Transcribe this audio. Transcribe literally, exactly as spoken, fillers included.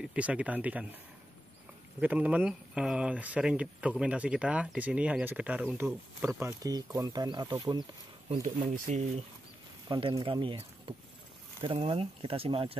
Bisa kita hentikan. Oke teman-teman, eh, sharing dokumentasi kita di sini hanya sekedar untuk berbagi konten ataupun untuk mengisi konten kami ya. Oke teman-teman, kita simak aja.